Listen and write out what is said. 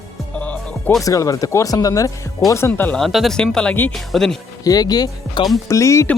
ಕೋರ್ಸ್ಗಳು ಬರುತ್ತೆ. ಕೋರ್ಸ್ ಅಂತಂದರೆ ಕೋರ್ಸ್ ಅಂತಲ್ಲ, ಅಂತಂದರೆ ಸಿಂಪಲಾಗಿ ಅದನ್ನು ಹೇಗೆ ಕಂಪ್ಲೀಟ್.